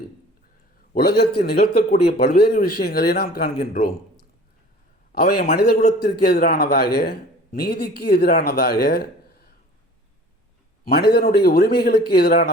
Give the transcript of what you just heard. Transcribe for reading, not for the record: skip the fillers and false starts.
உலகத்தில் நிகழ்த்தக்கூடிய பல்வேறு விஷயங்களை நாம் காண்கின்றோம். அவை மனிதகுலத்திற்கு எதிரானதாக, நீதிக்கு எதிரானதாக, மனிதனுடைய உரிமைகளுக்கு எதிரான.